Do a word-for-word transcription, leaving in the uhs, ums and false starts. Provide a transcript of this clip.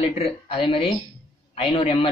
Litre, அதேமாதிரி ஐநூறு ML.